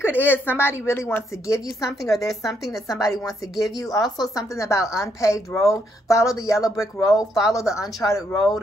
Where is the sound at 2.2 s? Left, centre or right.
Centre.